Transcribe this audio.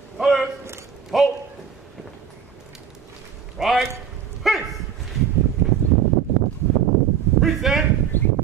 Colors, halt. Right, peace. Present.